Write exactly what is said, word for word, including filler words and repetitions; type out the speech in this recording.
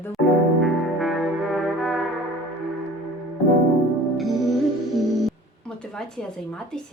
Мотивація займатися.